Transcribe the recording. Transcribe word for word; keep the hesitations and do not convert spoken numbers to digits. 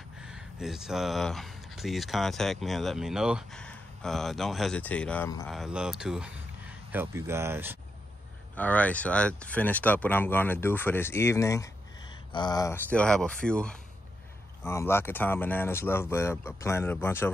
It's, uh, please contact me and let me know. Uh, don't hesitate. I'm, I love to help you guys. All right, so I finished up what I'm gonna do for this evening. Uh, still have a few um, Lacatan bananas left, but I planted a bunch of